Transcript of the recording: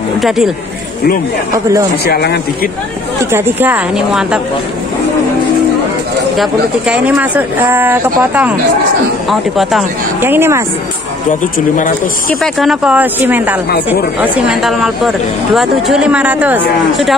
Udah deal? Belum. Oh, belum. Masih halangan dikit. 33 ini mantap. 33 ini masuk kepotong. Oh, dipotong. Yang ini, Mas? 27.500. Ki pegon apa simental? Malbor. Oh, simental Malbor. 27.500. Sudah.